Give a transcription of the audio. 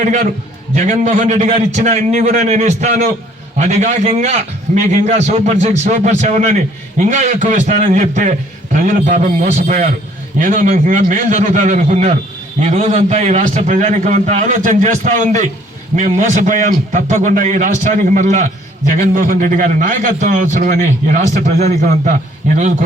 గారు, జగన్మోహన్ రెడ్డి గారు ఇచ్చిన అన్ని కూడా నేను ఇస్తాను, అది కాక ఇంకా మీకు ఇంకా సూపర్ 6 సూపర్ 7 అని ఇంకా ఎక్కువ ఇస్తానని చెప్తే ప్రజలు పాపం మోసపోయారు. ఏదో మనకి ఇంకా మేలు జరుగుతుంది అనుకున్నారు. ఈ రోజంతా ఈ రాష్ట్ర ప్రజానికం అంతా ఆలోచన చేస్తా ఉంది, మేము మోసపోయాం, తప్పకుండా ఈ రాష్ట్రానికి మరలా జగన్మోహన్ రెడ్డి గారి నాయకత్వం అవసరమని ఈ రాష్ట్ర ప్రజానికం అంతా ఈ రోజు.